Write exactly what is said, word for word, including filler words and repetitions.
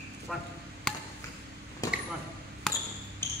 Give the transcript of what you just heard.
Front. Front.